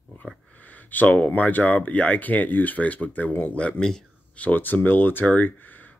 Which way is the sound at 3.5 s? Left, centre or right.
Left.